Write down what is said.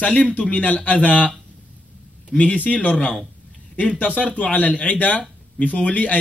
Salimtu min al adha, mi hisii lorra on. Intasartu ala al ida, mi foolii.